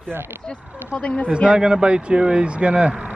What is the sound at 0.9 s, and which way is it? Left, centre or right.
Speech, left.